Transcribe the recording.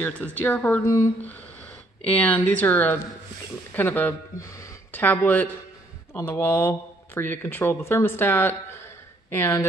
Here it says D.R. Horton, and these are a kind of a tablet on the wall for you to control the thermostat, and